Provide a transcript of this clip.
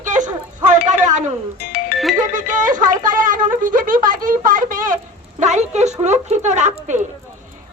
সরকারে আনুন, বিজেপিকে সরকারে আনুন, বিজেপি পার্টি পারবে নারীকে সুরক্ষিত রাখতে।